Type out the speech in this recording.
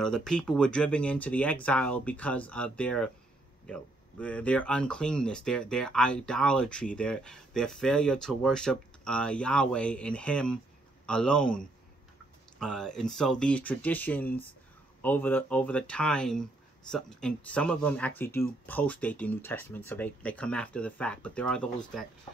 The people were driven into the exile because of their, you know, their uncleanness, their idolatry, their failure to worship Yahweh and Him alone. And so these traditions over the time, some of them actually do postdate the New Testament, so they come after the fact. But there are those that